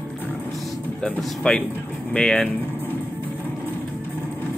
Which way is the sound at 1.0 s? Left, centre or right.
Centre.